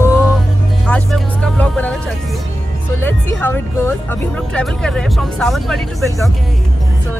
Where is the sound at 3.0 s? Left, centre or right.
Centre.